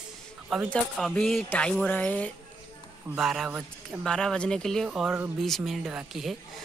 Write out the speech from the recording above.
अभी टाइम हो रहा है 12 बजने के लिए और 20 मिनट बाकी है।